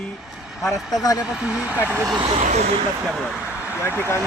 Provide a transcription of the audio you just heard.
हा रस्ता झाल्यापासून ही काटेरी दुरुस्त केलेली नसल्यामुळं या ठिकाणी.